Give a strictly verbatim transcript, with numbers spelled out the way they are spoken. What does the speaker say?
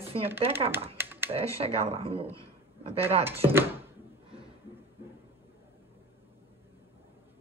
Assim até acabar, até chegar lá no, na beiradinha.